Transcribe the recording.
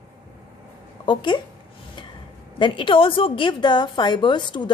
Okay. Then it also give the fibers to the